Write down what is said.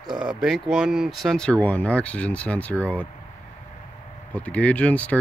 Bank one, sensor one, oxygen sensor out. Put the gauge in, start.